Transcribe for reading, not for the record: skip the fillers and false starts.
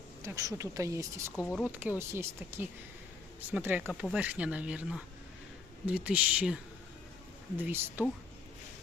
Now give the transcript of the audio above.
Так що тут є? І сковородки ось є такі, смотря яка поверхня, наверное. 2200.